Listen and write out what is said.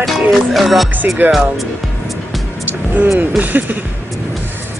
What is a Roxy girl?